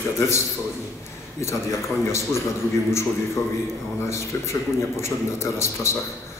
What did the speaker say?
Świadectwo i ta diakonia, służba drugiemu człowiekowi, a ona jest szczególnie potrzebna teraz w czasach